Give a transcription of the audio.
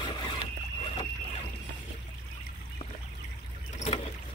(no speech)